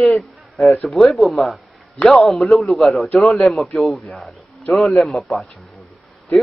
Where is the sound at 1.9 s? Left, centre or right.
Left.